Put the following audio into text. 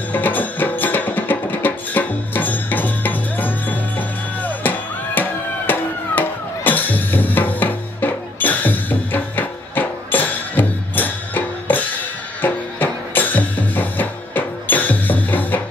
(no speech)